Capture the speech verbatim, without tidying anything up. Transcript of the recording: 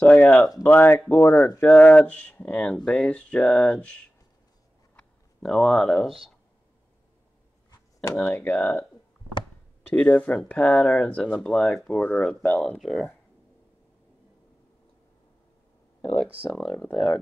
So I got black border Judge and base Judge. No autos. And then I got two different patterns in the black border of Bellinger. They look similar, but they are